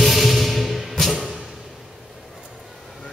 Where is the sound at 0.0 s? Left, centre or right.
Centre.